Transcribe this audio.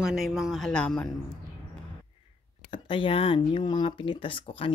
Na yung mga halaman mo. At ayan, yung mga pinitas ko kanina.